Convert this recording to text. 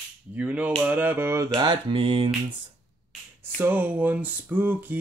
You know whatever that means. So unspooky.